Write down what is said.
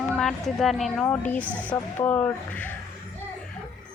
ಮಾಡ್ತಿದ್ದಾನೆ ನೋಡಿ, ಸಪೋರ್ಟ್.